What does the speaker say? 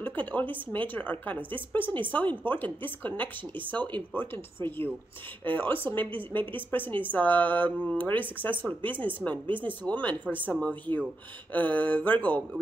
Look at all these major arcanas. This person is so important. This connection is so important for you. Also, maybe this person is a very successful businessman, businesswoman for some of you. Virgo,